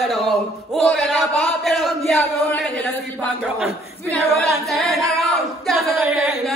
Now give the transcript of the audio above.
Down. Open up, up, down, yeah, go and get a sleep on ground. Spin around and turn around. Just.